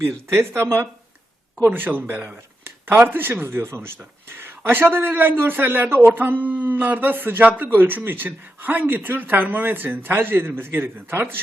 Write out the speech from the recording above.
Bir test ama konuşalım beraber. Tartışınız diyor sonuçta. Aşağıda verilen görsellerde ortamlarda sıcaklık ölçümü için hangi tür termometrenin tercih edilmesi gerektiğini tartışın.